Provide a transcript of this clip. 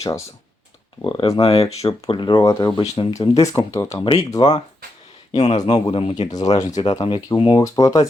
Часу. Тобто, я знаю, якщо полірувати обичним цим диском, то там рік-два, і вона знову буде мутіти, в залежності, да, там які умови експлуатації.